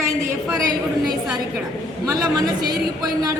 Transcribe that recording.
అయింది. ఎఫ్ఆర్ఐలు కూడా ఉన్నాయి సార్ ఇక్కడ. మళ్ళీ మొన్న చేరిగిపోయినాడు.